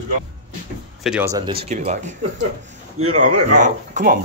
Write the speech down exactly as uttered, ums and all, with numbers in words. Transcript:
Video's ended. Give it back. You know, I No. Come on.